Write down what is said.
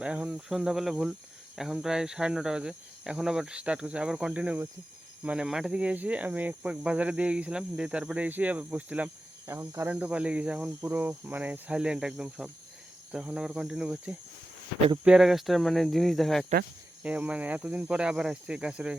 এখন সন্ধ্যাবেলা ভুল, এখন প্রায় 9:30 বাজে। এখন আবার স্টার্ট করছি, আবার কন্টিনিউ করছি। মানে মাঠে থেকে এসে আমি এক পাক বাজারে দিয়ে গেছিলাম, দিয়ে তারপরে এসে আবার বসছিলাম। এখন কারেন্টও পালিয়ে গেছে, এখন পুরো মানে সাইলেন্ট একদম সব। তো এখন আবার কন্টিনিউ করছি। একটু পেয়ারা গাছটার মানে জিনিস দেখা একটা, মানে এতদিন পরে আবার আসছে গাছের।